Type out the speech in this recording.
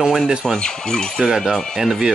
Win this one. We still got the end of the video.